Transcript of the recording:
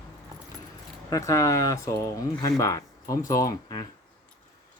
ราคา 2,000 บาท พร้อมซองนะ